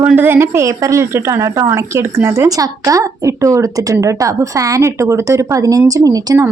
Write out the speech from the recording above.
അതുകൊണ്ട് തന്നെ പേപ്പറിലിട്ടിട്ടാണ് കേട്ടോ ഉണക്കിയെടുക്കുന്നത്. ചക്ക ഇട്ട് കൊടുത്തിട്ടുണ്ട് കേട്ടോ. അപ്പോൾ ഫാൻ ഇട്ട് കൊടുത്ത് ഒരു 15 മിനിറ്റ്.